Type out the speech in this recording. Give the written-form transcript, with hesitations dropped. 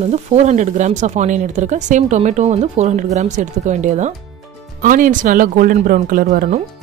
வந்து 400 grams of onion எடுத்திருக்கேன். Same tomato வந்து 400 கிராம்ஸ் எடுத்துக்க வேண்டியதான். ஆனியன்ஸ் நல்லா golden brown colour வரணும்.